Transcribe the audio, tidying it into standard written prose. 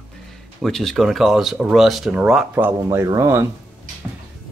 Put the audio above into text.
which is going to cause a rust and a rot problem later on.